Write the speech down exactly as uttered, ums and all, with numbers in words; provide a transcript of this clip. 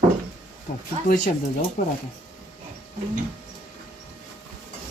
Так, тут плече буде, да, впирати?